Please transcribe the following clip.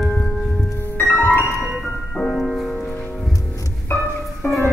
(no speech)